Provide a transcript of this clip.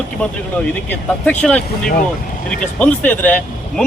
ಮುಖ್ಯಮಂತ್ರಿಗಳು ಇದಕ್ಕೆ ತತ್ಕ್ಷಣ ನೀವು ಇದಕ್ಕೆ ಸ್ಪಂದಿಸದೇ ಇದ್ರೆ.